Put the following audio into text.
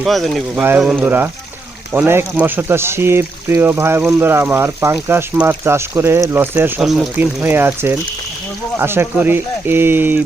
ভাই বন্ধুরা, অনেক মৎস্যচাষী প্রিয় ভাই বন্ধুরা আমার পাঙ্কাশ মাছ চাষ করে লসের সম্মুখীন হয়ে আছেন। আশা করি এই